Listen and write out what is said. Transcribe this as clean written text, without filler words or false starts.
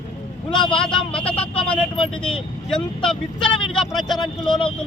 కులవాదం, మతతత్వం అనేటువంటిది ఎంత విచ్చలవిడిగా ప్రచారానికి లోనవుతుంది.